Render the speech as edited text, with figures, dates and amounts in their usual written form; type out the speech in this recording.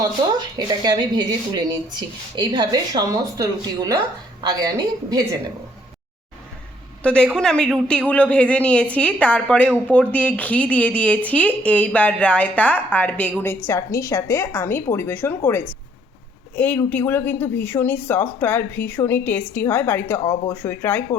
মতো এটাকে আমি ভেজে তুলে নিচ্ছি। এইভাবে সমস্ত রুটিগুলো আগে আমি ভেজে নেব। তো দেখুন, আমি রুটিগুলো ভেজে নিয়েছি, তারপরে উপর দিয়ে ঘি দিয়ে দিয়েছি। এইবার রায়তা আর বেগুনের চাটনির সাথে আমি পরিবেশন করেছি। এই রুটিগুলো কিন্তু ভীষণই সফট আর ভীষণই টেস্টি হয়, বাড়িতে অবশ্যই ট্রাই।